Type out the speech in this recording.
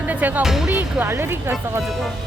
근데 제가 오리 그 알레르기가 있어가지고.